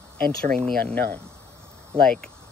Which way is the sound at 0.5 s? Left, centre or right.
Centre.